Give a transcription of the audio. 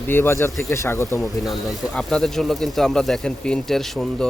বিয়ে বাজার থেকে স্বাগতম অভিনন্দন। তো আপনাদের জন্য কিন্তু আমরা দেখেন প্রিন্টের সুন্দর।